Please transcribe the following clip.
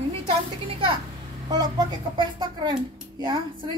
Ini cantik ini Kak. Kalau pakai ke pesta keren ya. Sering.